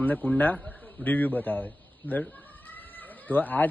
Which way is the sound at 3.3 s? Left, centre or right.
Left.